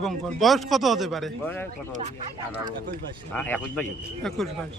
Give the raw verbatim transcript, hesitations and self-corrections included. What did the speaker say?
শুভঙ্কর। বয়স কত হতে পারে? বয়স কত? আঠারো, হ্যাঁ, একুশ বাইশ। একুশ বাইশ।